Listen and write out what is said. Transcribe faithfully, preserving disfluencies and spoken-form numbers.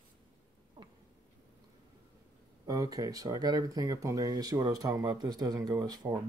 Okay, so I got everything up on there, and you see what I was talking about. This doesn't go as far.